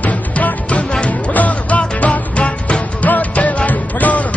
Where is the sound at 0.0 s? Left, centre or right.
Left.